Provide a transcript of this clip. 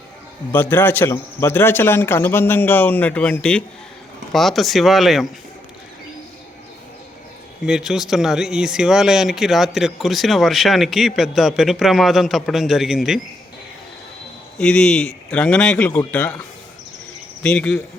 భద్రాచలానికి అనుబంధంగా ఉన్నటువంటి పాత శివాలయం మీరు చూస్తున్నారు. ఈ శివాలయానికి రాత్రి కురిసిన వర్షానికి పెద్ద పెను ప్రమాదం తప్పడం జరిగింది. ఇది రంగనాయకుల గుట్ట. దీనికి.